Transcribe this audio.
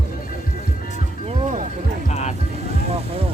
ขาด